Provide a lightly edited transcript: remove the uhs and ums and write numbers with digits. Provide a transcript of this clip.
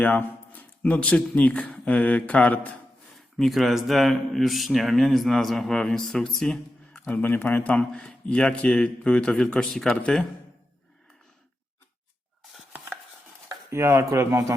No czytnik kart microSD, już nie wiem, ja nie znalazłem chyba w instrukcji, albo nie pamiętam, jakie były to wielkości karty. Ja akurat mam tam